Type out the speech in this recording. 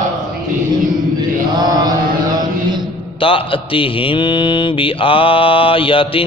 तअतिहिम बिआयतिन।